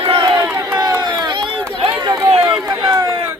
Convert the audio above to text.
Jai Jagan.